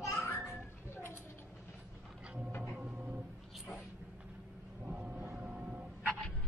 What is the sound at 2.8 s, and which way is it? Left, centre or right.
Vehicle, right.